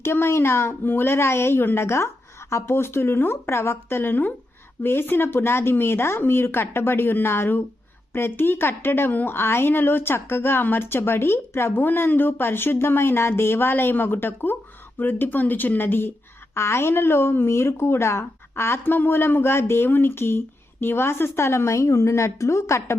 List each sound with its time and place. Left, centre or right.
0.0 s a woman's voice: left